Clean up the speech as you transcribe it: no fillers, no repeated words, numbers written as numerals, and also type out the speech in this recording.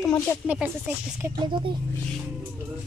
तो मुझे अपने पैसे से एक बिस्किट ले दोगे?